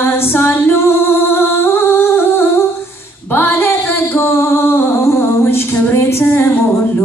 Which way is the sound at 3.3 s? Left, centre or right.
Left.